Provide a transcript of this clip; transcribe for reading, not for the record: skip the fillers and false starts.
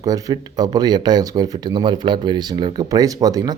Square feet, அப்புறம் 8000 square feet, இந்த மாதிரி ஃப்ளாட் வேரியேஷனில் இருக்குது. ப்ரைஸ் பார்த்தீங்கன்னா.